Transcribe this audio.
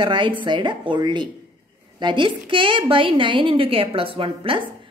Right side only. That is k by 9 into k plus 1 plus.